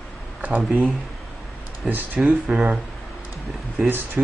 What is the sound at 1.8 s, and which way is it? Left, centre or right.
Speech, right.